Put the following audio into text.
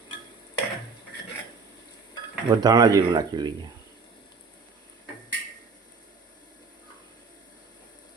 હવે ધાણા જીરું નાખી લઈએ.